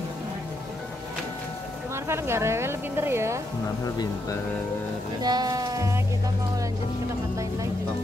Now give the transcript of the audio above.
Marvel nggak rewel, pinter ya. Marvel pinter. Udah, kita mau lanjut ke tempat lain lagi.